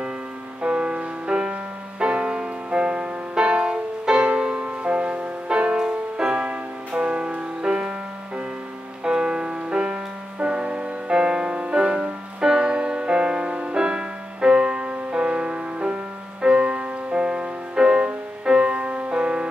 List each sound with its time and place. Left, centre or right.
0.6 s music: right
4.6 s music: right
9.0 s music: right